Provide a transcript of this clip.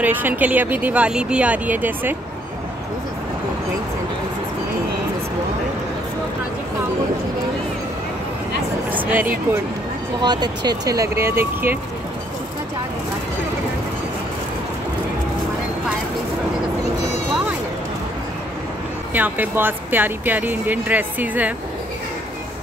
Decoration के लिए अभी दिवाली भी आ रही है जैसे। It's very good, बहुत अच्छे अच्छे लग रहे हैं देखिए। यहाँ पे बहुत प्यारी प्यारी इंडियन ड्रेसेस है।